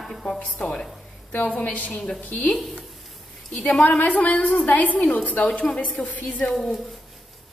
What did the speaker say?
A pipoca estoura. Então eu vou mexendo aqui e demora mais ou menos uns 10 minutos. Da última vez que eu fiz, eu